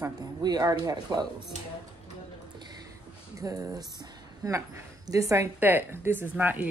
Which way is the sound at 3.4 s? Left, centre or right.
Centre.